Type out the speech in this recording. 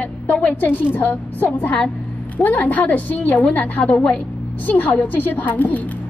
都为郑性泽送餐，温暖他的心，也温暖他的胃。幸好有这些团体。